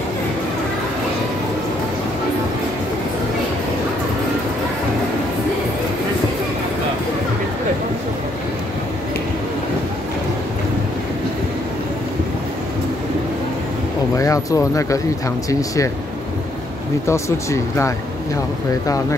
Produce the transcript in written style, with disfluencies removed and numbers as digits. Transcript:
我们要坐那个御堂筋线，御堂筋 Line，要回到那。